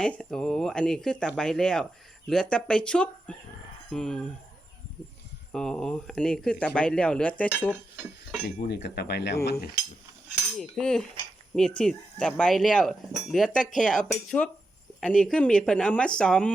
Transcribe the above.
โอ้อันนี้คือตะไบแล้ว เหลือแต่ไปชุบ อ๋ออันนี้คือตะไบแล้ว เหลือแต่ชุบ นี่ผู้นี้ก็ตะไบแล้วมัดนี่ นี่คือมีดที่ตะไบแล้ว เหลือแต่แค่เอาไปชุบ อันนี้คือมีดเพิ่นเอามาซ่อม